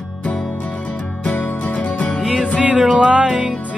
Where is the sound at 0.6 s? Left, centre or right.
Left.